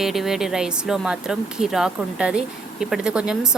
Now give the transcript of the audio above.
వేడి వేడి రైస్లో మాత్రం కిరాక్ ఉంటుంది. ఇప్పుడైతే కొంచెం.